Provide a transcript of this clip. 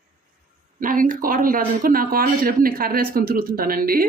నాకు ఇంకా కోడలు రాదనుకో, నా కోడలు వచ్చేటప్పుడు నేను కర్ర వేసుకొని తిరుగుతుంటానండి.